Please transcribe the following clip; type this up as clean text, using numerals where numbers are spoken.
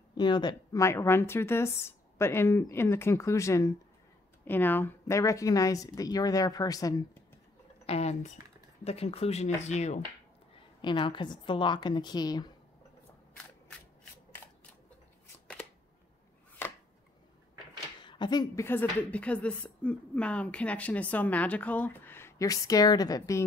You know, that might run through this, but in the conclusion, you know, they recognize that you're their person and the conclusion is you, you know, because it's the lock and the key. I think because this connection is so magical, you're scared of it being